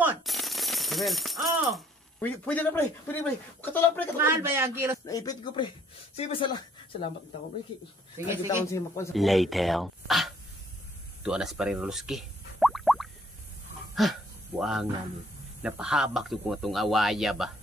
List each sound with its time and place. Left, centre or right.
0.0 s speech: centre
4.2 s a man's voice: centre
5.0 s speech: centre
8.6 s speech: centre
11.2 s plop: centre
14.0 s speech: centre